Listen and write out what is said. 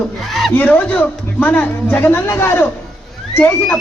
ఈ రోజు మన జగనన్న గారు చేసిన.